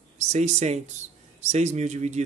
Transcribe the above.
600. 6.000 dividido